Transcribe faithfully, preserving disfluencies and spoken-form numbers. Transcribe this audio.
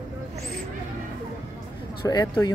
So eto yung